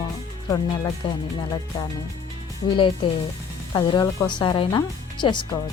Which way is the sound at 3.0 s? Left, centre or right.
Centre.